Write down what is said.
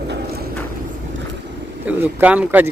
એ બધું કામકાજ.